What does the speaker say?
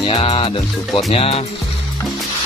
Dan supportnya.